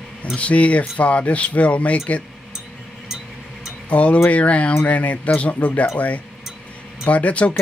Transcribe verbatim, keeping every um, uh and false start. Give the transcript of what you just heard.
And see if uh, this will make it all the way around, and it doesn't look that way. But that's okay.